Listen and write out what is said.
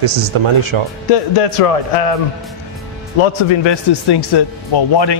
This is the money shot. That's right. Lots of investors think that, well, why don't